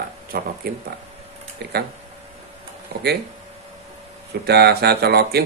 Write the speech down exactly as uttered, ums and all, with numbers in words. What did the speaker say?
Colokin, tak pegang. Oke, sudah saya colokin.